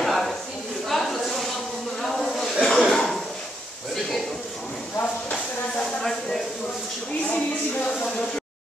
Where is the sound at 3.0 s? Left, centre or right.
Centre.